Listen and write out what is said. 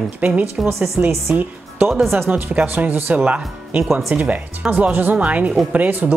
que permite que você silencie todas as notificações do celular enquanto se diverte. Nas lojas online, o preço do